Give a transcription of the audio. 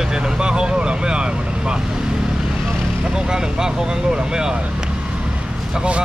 这200块，阁有人欲爱无？200，较阁较200块，敢阁有人欲爱？较阁较。